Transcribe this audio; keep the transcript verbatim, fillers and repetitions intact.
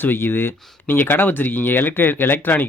வைக்கிது. நீங்கள் கடை வச்சுருக்கீங்க, எலக்ட்ரி எலக்ட்ரானிக்.